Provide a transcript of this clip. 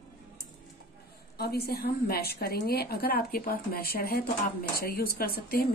अब इसे हम मैश करेंगे। अगर आपके पास मैशर है तो आप मैशर यूज कर सकते हैं।